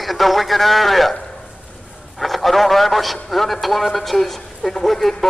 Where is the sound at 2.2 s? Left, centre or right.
Centre.